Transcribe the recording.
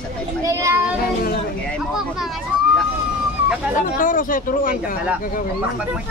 Kaya mo ako sa kabila. Diyan ka lang, Ano turo sa'yo? Turuan ka. Diyan ka lang. Gagawin mo. Pagpag mo.